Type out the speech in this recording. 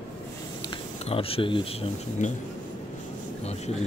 Karşıya geçeceğim şimdi. Karşıya.